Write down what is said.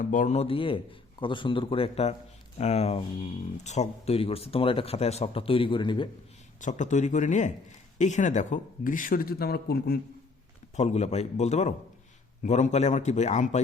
বর্ণ দিয়ে কত সুন্দর করে একটা ছক তৈরি করছে। তোমরা এটা খাতায় ছকটা তৈরি করে নিবে। ছকটা তৈরি করে নিয়ে এইখানে দেখো, গ্রীষ্ম ঋতুতে আমরা কোন কোন ফলগুলো পাই বলতে পারো? গরমকালে আমরা কী পাই? আম পাই।